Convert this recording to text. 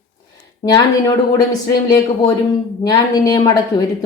ഞാൻ നിന്നോടുകൂടെ മിസ്രയീമിലേക്ക് പോരും. ഞാൻ നിന്നെ മടക്കി വരുത്തും.